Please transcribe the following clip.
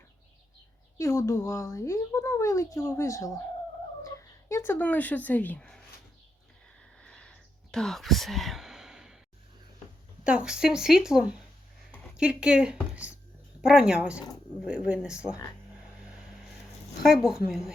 І годували. І воно вилетіло, вижило. Я це думаю, що це він. Так, все. Так, з цим світлом тільки прання ось винесла. Хай Бог милує.